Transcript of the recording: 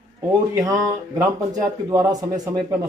और यहाँ ग्राम पंचायत के द्वारा समय समय पर।